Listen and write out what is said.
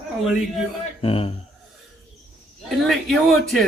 વળી ગયો. એટલે એવો છે.